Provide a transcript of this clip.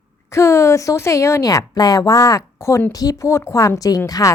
คือ soothsayer เนี่ยแปลว่าคนที่พูดความจริงค่ะ